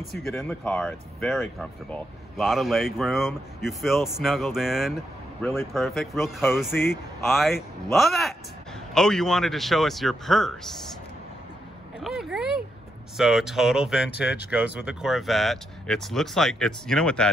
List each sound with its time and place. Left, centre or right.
0.2 s speech: centre
12.0 s a sound: centre
13.2 s speech: centre